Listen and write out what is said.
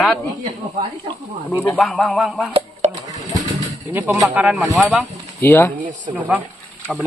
Aduh, bang, bang, bang, bang. Ini pembakaran manual, Bang. Iya. Aduh, Bang.